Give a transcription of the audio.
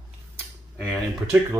And in particular,